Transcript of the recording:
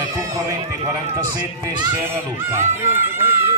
Concorrente 47 Serra Luca.